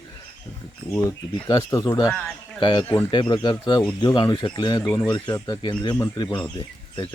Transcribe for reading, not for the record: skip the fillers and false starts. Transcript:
व विकास तर सोडा, काय कोणत्याही प्रकारचा उद्योग आणू शकले नाही. 2 वर्ष आता केंद्रीय मंत्री पण होते. त्याच्या.